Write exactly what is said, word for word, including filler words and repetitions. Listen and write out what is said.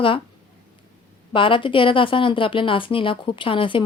बघा, बारा ते तेरा तासानंतर आपल्या नाचणीला खूप छान असे.